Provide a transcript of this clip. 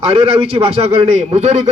अरेरावीची भाषा करणे, मुजोरी.